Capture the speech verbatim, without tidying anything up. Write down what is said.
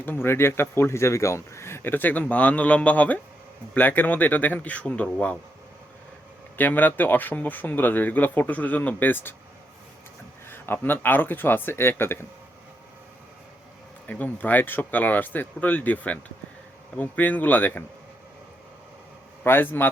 একদম রেডি একটা ফুল hijabi gown. এটা হচ্ছে একদম বাহান্ন লম্বা হবে, ব্ল্যাকের মধ্যে। এটা দেখেন কি সুন্দর, ওয়াও, ক্যামেরাতে অসম্ভব সুন্দর আসবে। এগুলো ফটোশুটের জন্য বেস্ট। আপনার আরও কিছু আছে, এই একটা দেখেন, একদম ব্রাইট সব কালার আসছে, টোটালি ডিফারেন্ট। এবং প্রিন্টগুলো দেখেন, প্রাইস।